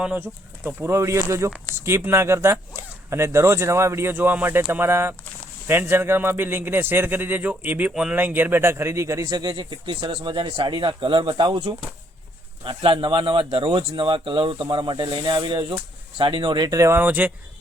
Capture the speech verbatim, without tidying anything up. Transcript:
છું, તો પૂરો વિડીયો જોજો, સ્કીપ ના કરતા. અને દરરોજ નવા વિડીયો જોવા માટે તમારા ફ્રેન્ડ સર્કલમાં બી લિંકને શેર કરી દેજો, એ બી ઓનલાઈન ઘેર બેઠા ખરીદી કરી શકે છે. કેટલી સરસ મજાની સાડીના કલર બતાવું છું. આટલા નવા નવા દરરોજ નવા કલરો તમારા માટે લઈને આવી રહ્યો છું. સાડીનો રેટ રહેવાનો છે.